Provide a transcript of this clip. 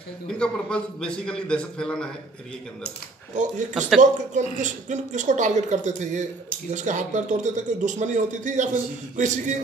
इनका purpose basically दहशत फैलाना है एरिया के अंदर। तो ये किसको टारगेट करते थे? ये जिसके हाथ पैर तोड़ते थे, कोई दुश्मनी होती थी या फिर किसी की?